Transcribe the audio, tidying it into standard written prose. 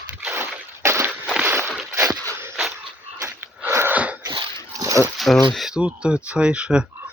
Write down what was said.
А ось тут цей ще.